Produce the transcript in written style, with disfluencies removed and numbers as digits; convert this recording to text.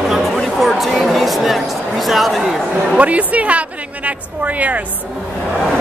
Come 2014, he's next. He's out of here. What do you see happening the next 4 years?